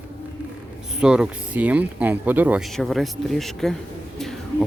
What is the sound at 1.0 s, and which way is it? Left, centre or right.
Speech, centre.